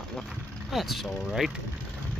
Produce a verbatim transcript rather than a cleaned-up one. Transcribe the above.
That's all right.